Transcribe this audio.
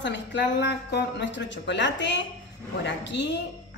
Vamos a mezclarla con nuestro chocolate por aquí.